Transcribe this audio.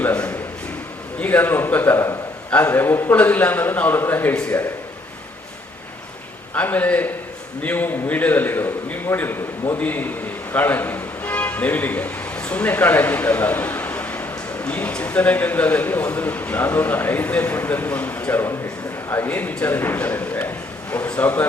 ನನಗೆ. ಈಗ ಅದನ್ನು ಒಪ್ಕೋತಾರ ಅಂತ. ಆದರೆ ಒಪ್ಕೊಳ್ಳೋದಿಲ್ಲ ಅನ್ನೋದನ್ನು ಅವ್ರ ಹತ್ರ ಹೇಳಿಸಿದ್ದಾರೆ. ಆಮೇಲೆ ನೀವು ಮೀಡಿಯಾದಲ್ಲಿರೋರು, ನೀವು ನೋಡಿರ್ಬೋದು, ಮೋದಿ ಕಾಳು ಹಾಕಿದ್ದು ನವಿಲಿಗೆ. ಸುಮ್ಮನೆ ಕಾಳು ಹಾಕಿದ್ದಲ್ಲ ಅದು. ಈ ಚಿಂತನೆ ಗಂಗಾದಲ್ಲಿ ಒಂದು 405ನೇ ಪುಟದಲ್ಲಿ ಒಂದು ವಿಚಾರವನ್ನು ಹೇಳ್ತಾನೆ. ಆ ಏನು ವಿಚಾರ ಹೇಳ್ತಾನೆ ಅಂದರೆ, ಒಬ್ಬ ಸಾಹುಕಾರ.